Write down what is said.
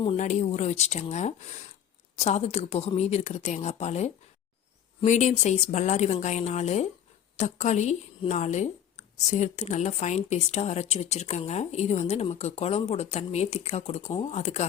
முன்னாடியே ஊற வச்சுட்டேங்க. சாதத்துக்கு போக மீதி இருக்கிற தேங்காய் பால், மீடியம் சைஸ் பல்லாரி வெங்காயம் 4, தக்காளி 4 சேர்த்து நல்லா ஃபைன் பேஸ்ட்டாக அரைச்சி வச்சுருக்கேங்க. இது வந்து நமக்கு குழம்போட தன்மையை திக்காக கொடுக்கும். அதுக்காக.